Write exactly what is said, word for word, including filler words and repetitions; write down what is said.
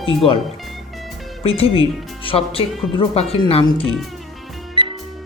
Eagle. পৃথিবীর সবচেয়ে ক্ষুদ্র পাখির নাম কি?